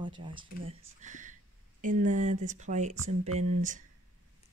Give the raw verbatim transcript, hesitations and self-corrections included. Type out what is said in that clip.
Apologise for this. In there, there's plates and bins.